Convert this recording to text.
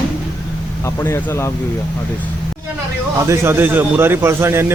आपण याचा लाभ घेऊया. आदेश, आदेश, आदेश. मुरारी फरसाण यांनी.